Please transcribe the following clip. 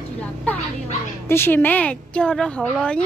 Thì chị mẹ cho nó họ lo.